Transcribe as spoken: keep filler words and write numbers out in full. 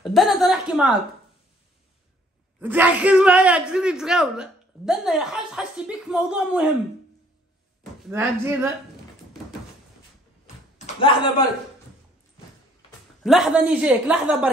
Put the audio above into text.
دنا نحكي معاك. تحكي معايا تقولي تغاولة. دنا يا حاج، حشتي بيك في موضوع مهم. نعدينا. لحظة برك، لحظة نيجيك، لحظة برك.